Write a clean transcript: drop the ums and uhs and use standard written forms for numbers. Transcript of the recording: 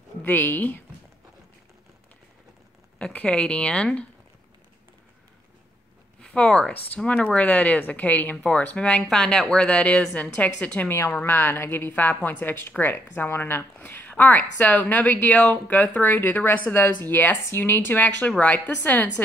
The Acadian Forest. I wonder where that is, Acadian Forest. Maybe I can find out where that is and text it to me. I'll remind. I give you 5 points extra credit because I want to know. All right, so no big deal. Go through, do the rest of those. Yes, you need to actually write the sentences.